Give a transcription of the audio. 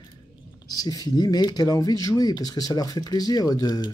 C'est fini, mais qu'elle a envie de jouer, parce que ça leur fait plaisir de...